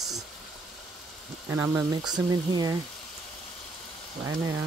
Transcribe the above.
And I'm going to mix them in here right now.